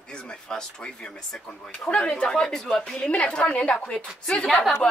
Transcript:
This is my first wife, you're my second wife. Kuna vile nitakuwa bibi wa pili. Mimi natoka naenda kwetu. Siwezi kuwa bibi wa